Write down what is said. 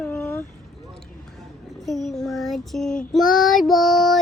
Sigma, sigma boy.